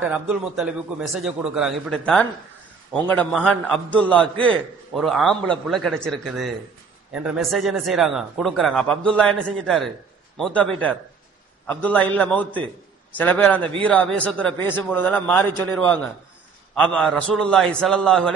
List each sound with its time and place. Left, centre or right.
0.1 s a man's voice: centre
16.7 s a man's voice: centre